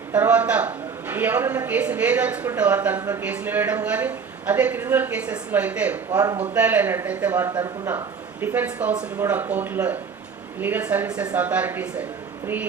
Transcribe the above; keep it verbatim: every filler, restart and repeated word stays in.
తర్వాత ఎవరైనా కేసు వేయదలుచుకుంటే వారి తరఫున కేసులు వేయడం కానీ, అదే క్రిమినల్ కేసెస్లో అయితే వారు ముద్దాయిలైనట్టయితే వారి తరఫున డిఫెన్స్ కౌన్సిల్ కూడా కోర్టులో legal services authorities free.